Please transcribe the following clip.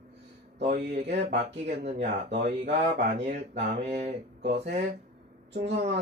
너희에게 맡기겠느냐? 너희가 만일 남의 것에 충성하.